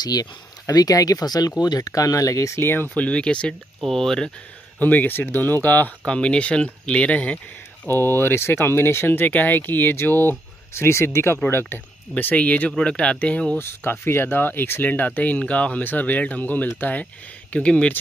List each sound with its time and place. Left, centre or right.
0.0 s speech: left
2.6 s speech: left
2.9 s speech: centre
4.7 s speech: left
7.9 s speech: left
10.7 s speech: left
12.2 s speech: left
13.6 s speech: left; by 17.9 s centre